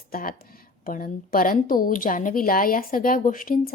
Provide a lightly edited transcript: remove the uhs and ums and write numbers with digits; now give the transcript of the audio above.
असतात. परंतु जान्हवीला या सगळ्या गोष्टींचा.